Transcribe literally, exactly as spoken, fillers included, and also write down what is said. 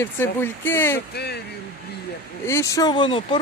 Цибульки. чотири рублі. І що воно? По